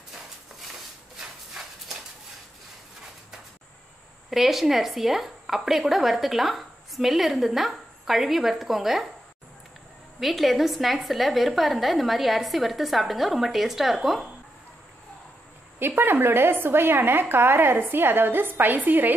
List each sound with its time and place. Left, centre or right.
4.3 s a woman's voice: centre
10.2 s a woman's voice: centre
15.8 s a woman's voice: right